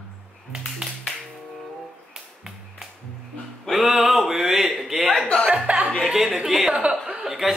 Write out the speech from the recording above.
No, wait, again. Again. You guys.